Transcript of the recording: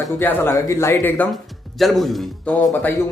क्योंकि ऐसा लगा कि लाइट एकदम जल बुझ हुई। तो बताइए।